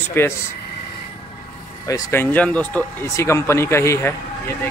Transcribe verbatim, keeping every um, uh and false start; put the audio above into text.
Space. और इसका engine दोस्तों इसी कंपनी का ही है, ये देख।